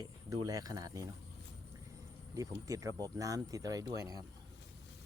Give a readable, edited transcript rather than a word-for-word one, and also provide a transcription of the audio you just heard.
ดูแลขนาดนี้เนาะ นี่ผมติดระบบน้ำติดอะไรด้วยนะครับ